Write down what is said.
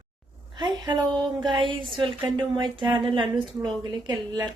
Hi hello guys, welcome to my channel Anu's വ്ളോഗിലേക്ക് എല്ലാവർക്കും.